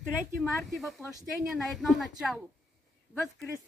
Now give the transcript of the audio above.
3 март е въплъщение на едно начало. Възкресение.